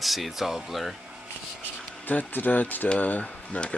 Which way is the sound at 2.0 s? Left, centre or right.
Left.